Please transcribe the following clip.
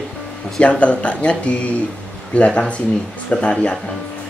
Yang terletaknya di belakang sini, sekretariatan.